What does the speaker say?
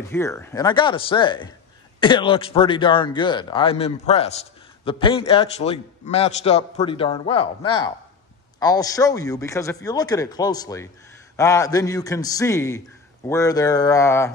Here. And I gotta say, it looks pretty darn good. I'm impressed. The paint actually matched up pretty darn well. Now, I'll show you, because if you look at it closely, then you can see where they're